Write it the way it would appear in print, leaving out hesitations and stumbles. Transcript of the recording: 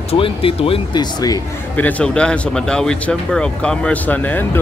2023. Pinatsugdahan sa Mandaue Chamber of Commerce and